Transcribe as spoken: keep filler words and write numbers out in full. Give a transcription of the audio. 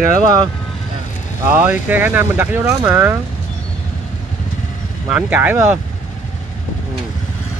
Đúng không? Rồi xe Khải Nam mình đặt vô đó mà. Mà anh cãi phải không? Ừ.